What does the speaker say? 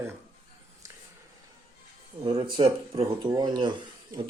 Рецепт приготування.